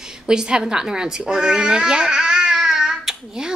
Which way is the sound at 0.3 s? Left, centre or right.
Centre.